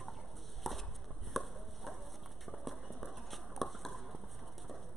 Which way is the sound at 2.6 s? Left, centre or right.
Centre.